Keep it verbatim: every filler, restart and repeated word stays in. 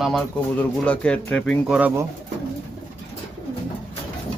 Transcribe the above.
আমার কবুতরগুলোকে ট্র্যাপিং করাবো।